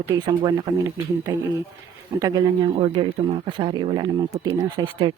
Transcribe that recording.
Isang buwan na kami naghihintay eh. Ang tagal na niyang order ito, mga kasari. Wala namang puti na size 30.